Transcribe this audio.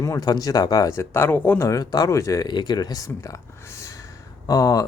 던지다가 이제 따로 오늘 따로 이제 얘기를 했습니다.